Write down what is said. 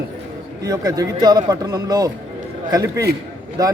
ఈ యొక్క జగిత్యాల పట్టణంలో కలిపి దాని.